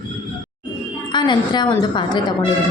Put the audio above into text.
ಆ ನಂತರ ಒಂದು ಪಾತ್ರೆ ತೊಗೊಂಡಿದ್ದೀನಿ.